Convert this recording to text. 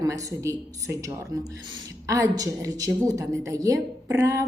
Permesso di soggiorno, адже ricevuta не дає права.